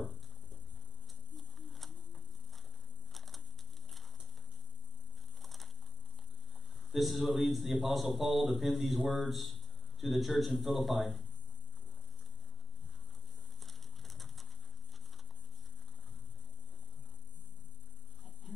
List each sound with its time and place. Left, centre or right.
1.3 s a sound: centre
3.1 s crushing: centre
5.4 s crushing: centre
6.9 s a man's voice: centre
13.7 s pigeon: centre